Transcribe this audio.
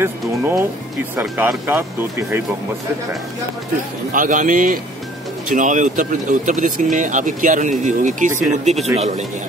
दोनों की सरकार का 2/3 बहुमत से तय है। आगामी चुनाव में उत्तर प्रदेश में आपकी क्या रणनीति होगी, किस मुद्दे पर चुनाव लड़ेंगे?